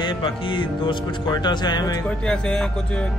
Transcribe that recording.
बाकी दोस्त कुछ क्वेटा से आए हुए हैं, क्वेटा से हैं, कुछ।